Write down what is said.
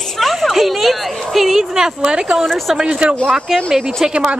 He needs an athletic owner, somebody who's going to walk him, maybe take him on